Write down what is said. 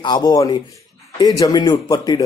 આબોહવાની એ જમીનની ઉત્પત્તિ.